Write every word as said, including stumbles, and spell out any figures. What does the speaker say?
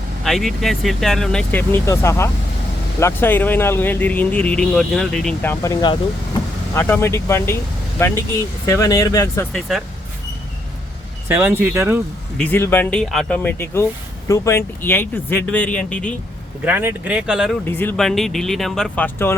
ఐదింటికాయ seal టైర్లు ఉన్నాయి స్టెప్నీతో సహా. లక్ష ఇరవై నాలుగు వేలు తిరిగింది. Reading original, reading tampering కాదు. ఆటోమేటిక్ బండి. బండికి seven air bags వస్తాయి sir. Seven సీటరు, diesel బండి, automatic, two point eight Z variant ఇది. Granite grey colour, diesel బండి, ఢిల్లీ number, first owner.